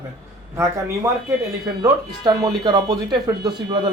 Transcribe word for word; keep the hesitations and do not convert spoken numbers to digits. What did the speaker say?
Dhaka new market, elephant road, eastern মল্লিকার অপোজিটে Ferdousi plaza.